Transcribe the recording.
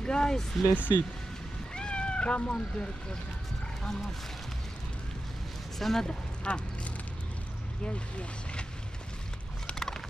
Guys. Let's sit. Come on, Bergorda. Come on. Sana da. Ha. Gel gel.